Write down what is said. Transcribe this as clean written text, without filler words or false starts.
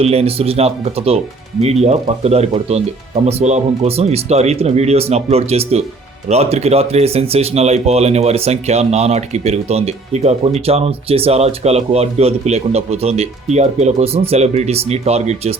లేని సృజనాత్మకతతో మీడియా పక్కదారి పడుతోంది. తమ స్వలాభం కోసం ఇష్టారీతిన వీడియోస్ని అప్లోడ్ చేస్తూ రాత్రికి రాత్రే సెన్సేషనల్ అయిపోవాలనే వారి సంఖ్య నానాటికి పెరుగుతోంది. ఇక కొన్ని ఛానల్స్ చేసే అరాచకాలకు అడ్డు అదుపు లేకుండా పోతోంది. టీఆర్పీల కోసం సెలబ్రిటీస్ ని టార్గెట్ చేస్తున్నారు.